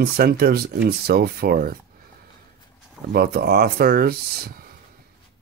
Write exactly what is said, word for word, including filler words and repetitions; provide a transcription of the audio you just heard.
Incentives and so forth. About the authors.